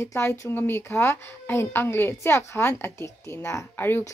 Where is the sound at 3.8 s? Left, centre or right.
Left.